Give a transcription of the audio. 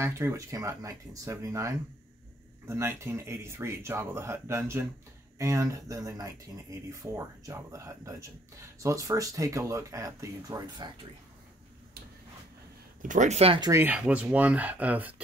Factory, which came out in 1979, the 1983 Jabba the Hutt Dungeon, and then the 1984 Jabba the Hutt Dungeon. So let's first take a look at the Droid Factory. The Droid Factory was one of